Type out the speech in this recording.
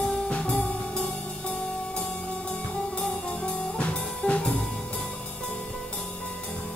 (no speech)